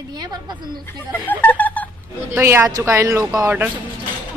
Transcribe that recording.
दिए पर पसंद उसने करा। तो ये आ चुका है इन लोगों का ऑर्डर।